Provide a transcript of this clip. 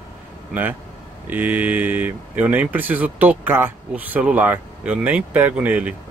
né? E eu nem preciso tocar o celular, eu nem pego nele.